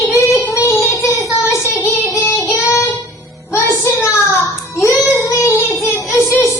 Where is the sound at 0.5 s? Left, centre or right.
Left.